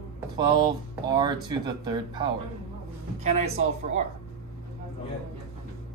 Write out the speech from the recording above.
12r to the third power. Can I solve for r? Yeah.